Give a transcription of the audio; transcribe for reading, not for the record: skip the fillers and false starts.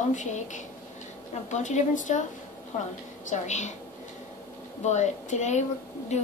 Shake and a bunch of different stuff. Hold on, sorry. But today we're doing.